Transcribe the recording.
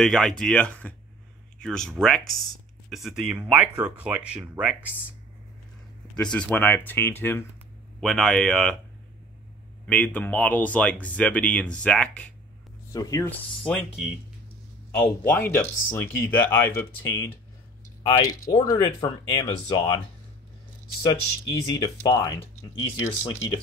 Big idea. Here's Rex. This is the Micro Collection Rex. This is when I obtained him, when I made the models like Zebedee and Zack. So here's Slinky, a wind-up Slinky that I've obtained. I ordered it from Amazon. Such easy to find, an easier Slinky to